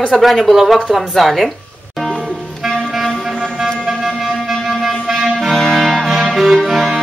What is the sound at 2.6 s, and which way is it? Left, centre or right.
Music, centre.